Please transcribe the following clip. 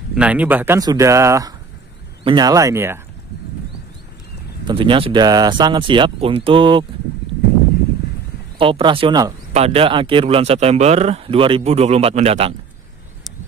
Nah, ini bahkan sudah menyala ini ya. Tentunya sudah sangat siap untuk operasional pada akhir bulan September 2024 mendatang.